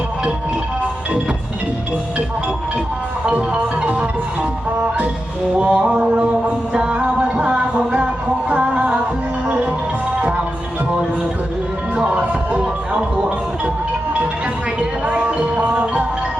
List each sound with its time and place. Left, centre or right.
3.2 s music: right
5.5 s music: right
10.2 s music: right
12.0 s music: right
14.8 s music: right